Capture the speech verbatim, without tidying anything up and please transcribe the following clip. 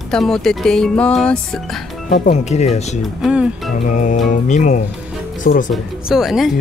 保てています。葉っぱも綺麗やし、うん、あのー、実もそろそろそうやね。